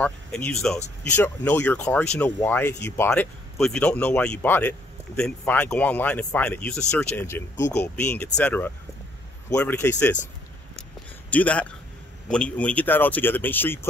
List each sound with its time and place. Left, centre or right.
0.0 s speech: centre
7.5 s speech: left
7.8 s speech: centre
10.8 s a sound: centre
12.3 s speech: centre